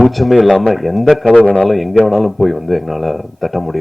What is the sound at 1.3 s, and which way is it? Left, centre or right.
Speech, left.